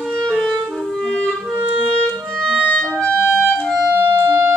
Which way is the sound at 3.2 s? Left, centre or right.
Left.